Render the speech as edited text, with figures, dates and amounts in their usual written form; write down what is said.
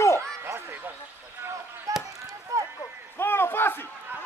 Malo, pasi!